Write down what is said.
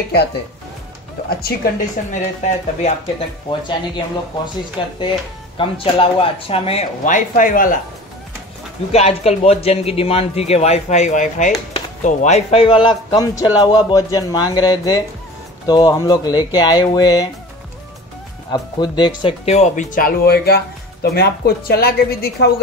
लेके आते हैं तो अच्छी कंडीशन में रहता है, तभी आपके तक पहुंचाने की हम लोग कोशिश करते हैं। कम चला हुआ अच्छा में वाईफाई वाला, क्योंकि आजकल बहुत जन की डिमांड थी कि वाईफाई, तो वाईफाई वाला कम चला हुआ बहुत जन मांग रहे थे, तो हम लोग लेके आए हुए हैं। आप खुद देख सकते हो, अभी चालू होएगा तो मैं आपको चला के भी दिखाऊंगा।